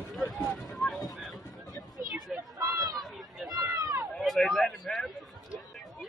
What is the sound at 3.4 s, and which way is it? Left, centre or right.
Run, right.